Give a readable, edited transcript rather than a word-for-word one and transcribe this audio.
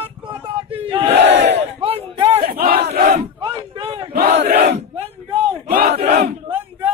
माता की जय। वंदे मातरम, वंदे मातरम, वंदे मातरम, वंदे।